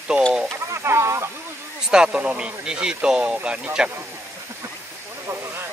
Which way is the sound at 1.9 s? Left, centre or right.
Centre.